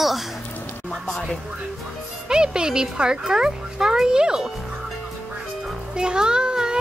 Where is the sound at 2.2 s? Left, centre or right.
Centre.